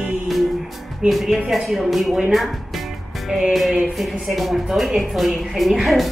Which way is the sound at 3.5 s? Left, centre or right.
Centre.